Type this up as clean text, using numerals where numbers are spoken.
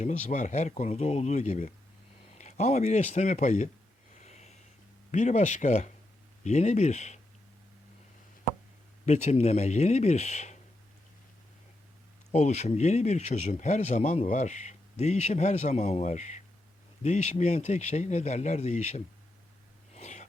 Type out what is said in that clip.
Var her konuda olduğu gibi. Ama bir esneme payı, bir başka yeni bir betimleme, yeni bir oluşum, yeni bir çözüm her zaman var. Değişim her zaman var. Değişmeyen tek şey ne derler? Değişim.